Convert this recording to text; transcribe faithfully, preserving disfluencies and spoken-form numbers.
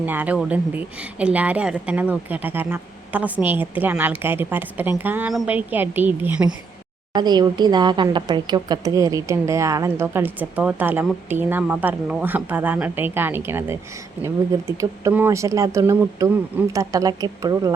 പിന്നാലെ ഓടുന്നുണ്ട്. എല്ലാവരും അവരെ തന്നെ നോക്കുക കേട്ടോ. കാരണം അത്ര സ്നേഹത്തിലാണ് ആൾക്കാർ. പരസ്പരം കാണുമ്പോഴേക്കും അടി ഇടിയാണ്. അപ്പോൾ ദേവുട്ടി ഇതാ കണ്ടപ്പോഴേക്കും ഒക്കത്ത് കയറിയിട്ടുണ്ട്. ആളെന്തോ കളിച്ചപ്പോൾ തല മുട്ടിയെന്ന് അമ്മ പറഞ്ഞു. അപ്പോൾ അതാണ് കേട്ടോ ഈ കാണിക്കണത്. പിന്നെ വികൃതിക്ക് ഒട്ടും മോശമില്ലാത്തതുകൊണ്ട് മുട്ടും തട്ടലൊക്കെ എപ്പോഴും ഉള്ള.